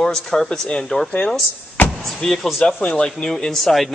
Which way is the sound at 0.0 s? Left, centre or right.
Centre.